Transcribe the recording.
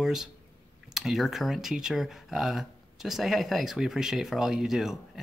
Your current teacher, just say, hey, thanks, we appreciate for all you do.